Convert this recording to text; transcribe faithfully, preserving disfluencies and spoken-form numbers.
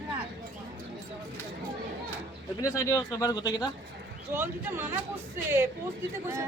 এইপিনে চাই দিয়ক এবাৰ গোটেইকেইটা। জল দিতে মানা করছে, পোস্ট দিতে করছে।